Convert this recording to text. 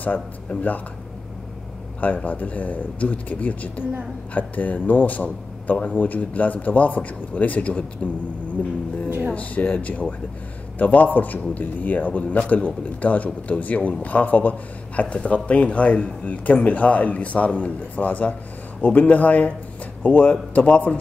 عملاقة، هاي راد لها جهد كبير جدا. حتى نوصل. طبعا هو جهد لازم تضافر جهود وليس جهد من جهة واحدة، تضافر جهود اللي هي أبو النقل وأبو الإنتاج وأبو التوزيع والمحافظة حتى تغطين هاي الكم الهائل اللي صار من الافرازات. وبالنهاية هو تضافر.